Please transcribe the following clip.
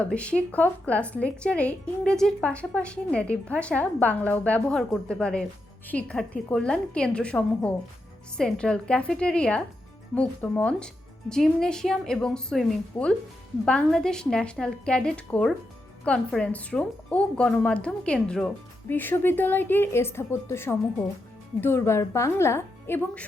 তবে শিক্ষক ক্লাস লেকচারে ইংরেজির পাশাপাশি নেটিভ ভাষা বাংলাও ব্যবহার করতে পারে। শিক্ষার্থী কল্যাণ কেন্দ্রসমূহ: সেন্ট্রাল ক্যাফেটেরিয়া, মুক্তমঞ্চ, জিমনেশিয়াম এবং swimming pool, Bangladesh National Cadet Corps, conference room ও গণমাধ্যম কেন্দ্র। বিশ্ববিদ্যালয়টির স্থাপত্যসমূহ: দুর্বার বাংলা এবং।